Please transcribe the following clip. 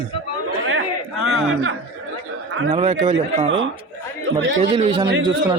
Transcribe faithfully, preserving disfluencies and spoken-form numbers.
నలభై ఒక్క వేలు చెప్తున్నారు. మరి కేజీల విషయానికి చూసుకున్నట్టు.